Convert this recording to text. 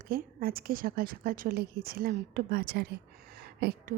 আজকে সকাল সকাল চলে গিয়েছিলাম একটু বাজারে, একটু।